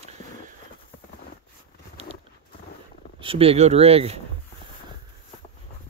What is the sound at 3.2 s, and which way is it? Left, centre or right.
Speech, right.